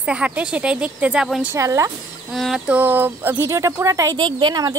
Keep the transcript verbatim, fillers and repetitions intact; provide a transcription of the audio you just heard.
হাটে, সেটাই দেখতে যাবো ইনশাআল্লাহ। তো ভিডিওটা পুরাটাই দেখবেন আমাদের।